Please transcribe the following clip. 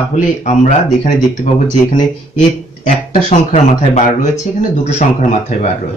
তাহলে আমরা এখানে দেখতে পাবো যে এখানে একটা সংখ্যার মাথায় বার রয়েছে, এখানে দুটো সংখ্যার মাথায় বার রয়েছে।